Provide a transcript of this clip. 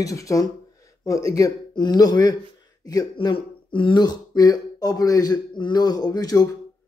YouTube staan. Want ik heb nog meer abonnees nodig op YouTube.